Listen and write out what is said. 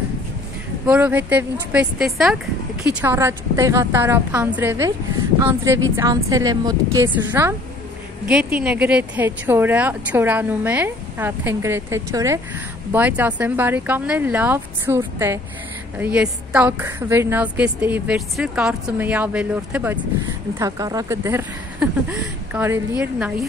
Որովհետև ինչպես տեսաք, քիչ առաջ տեղատարափ անձրև էր, անձրևից անցել է մոտ կես ժամ, գետինը գրեթե չորանում է, արդեն գրեթե չոր է, բայց ասեմ բարեկամներ, լավ ցուրտ է։ Ես տաք վերնազգեստ էի վերցրել, կարծում էի ավելորդ է, բայց ընդհակառակը դեռ կարելի էր նաև։